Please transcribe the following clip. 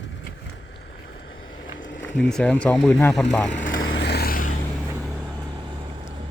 125,000 บาท